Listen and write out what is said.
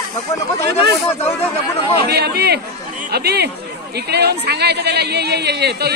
नको नको, जाऊ दे, जाऊ दे, नको नको. अभि, अभि, अभि, इकडे येऊन सांगायचं त्याला, ये ये ये ये तो.